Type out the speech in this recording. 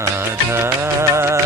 നാഥ.